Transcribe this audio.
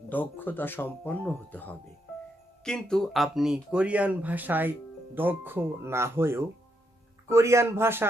দক্ষতা সম্পন্ন হতে হবে। কিন্তু আপনি কোরিয়ান ভাষায় দক্ষ না হয়েও কোরিয়ান ভাষা।